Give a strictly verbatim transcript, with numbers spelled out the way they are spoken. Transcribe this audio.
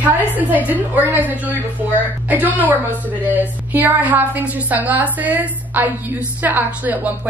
Because since I didn't organize my jewelry before, I don't know where most of it is. Here I have things for sunglasses. I used to actually at one point